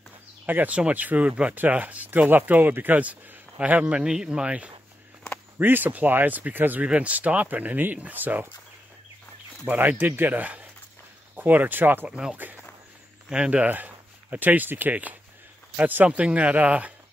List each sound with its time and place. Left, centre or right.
0.5 s speech: right
3.9 s speech: centre
5.6 s speech: right
6.8 s speech: right
9.8 s speech: right
12.1 s speech: right
13.7 s speech: right
16.1 s speech: right